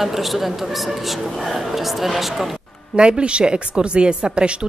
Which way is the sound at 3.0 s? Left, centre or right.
Right.